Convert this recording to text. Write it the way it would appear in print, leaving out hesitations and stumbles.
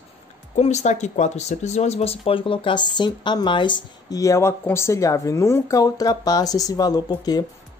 Como está aqui 411, você pode colocar 100 a mais e é o aconselhável. Nunca ultrapasse esse valor, porque